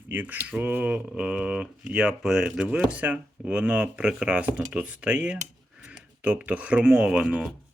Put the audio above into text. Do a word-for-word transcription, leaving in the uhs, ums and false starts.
Якщо е, я передивився, воно прекрасно тут стає. Тобто хромовану.